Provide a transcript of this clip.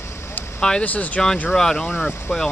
Hi, this is John Girod, owner of Quail